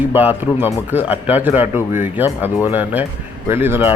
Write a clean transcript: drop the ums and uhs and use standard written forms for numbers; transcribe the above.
ഈ ബാത്റൂം നമുക്ക് അറ്റാച്ച്ഡ് ആയിട്ട് ഉപയോഗിക്കാം. അതുപോലെ തന്നെ വെളിയിൽ.